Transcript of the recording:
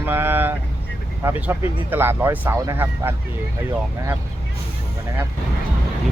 มา พาไปช้อปปิ้งที่ตลาดร้อยเสานะครับบ้านเพระยองนะครับไปชมกันนะครับ